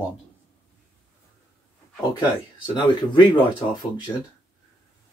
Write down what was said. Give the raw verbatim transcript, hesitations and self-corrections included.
one. Okay, so now we can rewrite our function.